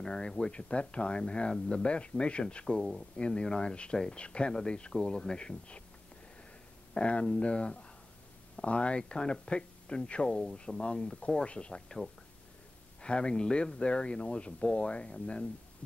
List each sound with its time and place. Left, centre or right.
0.0 s speech: centre
2.6 s speech: centre
6.9 s speech: left
11.7 s speech: centre